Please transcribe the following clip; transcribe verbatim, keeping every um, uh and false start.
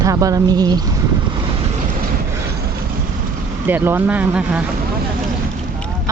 ทาบารมี แดดร้อนมากนะคะ